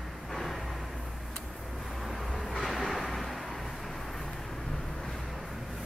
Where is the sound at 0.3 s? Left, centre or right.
Centre.